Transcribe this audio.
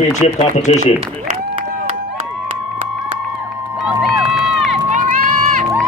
Championship competition.